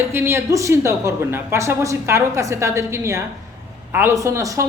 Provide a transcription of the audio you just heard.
নিয়ে দুশ্চিন্তাও করবেন না। পাশাপাশি কারো কাছে তাদেরকে নিয়ে আলোচনা।